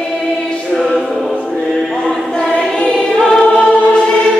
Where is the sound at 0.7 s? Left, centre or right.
Centre.